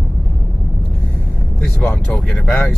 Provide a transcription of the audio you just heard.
This is what I'm talking about.